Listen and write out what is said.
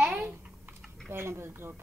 Bella.